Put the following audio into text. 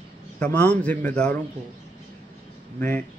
तमाम ज़िम्मेदारों को मैं।